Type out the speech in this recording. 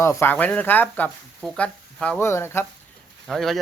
ก็ฝากไว้ด้วยนะครับกับ Focus Power นะครับ เขาจะ